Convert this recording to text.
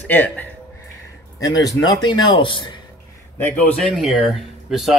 It. And there's nothing else that goes in here besides.